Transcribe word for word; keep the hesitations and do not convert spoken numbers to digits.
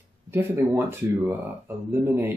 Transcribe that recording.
You definitely want to uh, eliminate.